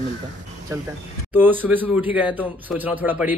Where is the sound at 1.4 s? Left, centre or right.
Centre.